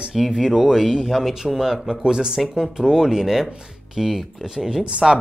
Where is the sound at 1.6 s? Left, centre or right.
Centre.